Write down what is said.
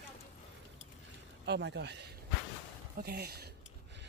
Oh my god. Okay.